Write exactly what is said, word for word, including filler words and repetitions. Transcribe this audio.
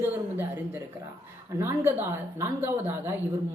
வந்து அறிந்திருக்கிறார். நான்கதா நான்காவதாக இவர்.